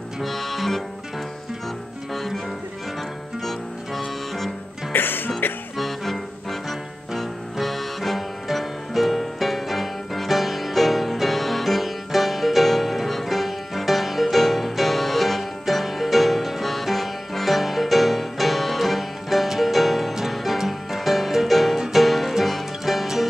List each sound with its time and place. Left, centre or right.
0.2 s music: centre
2.1 s music: centre
4.9 s music: left
5.8 s music: centre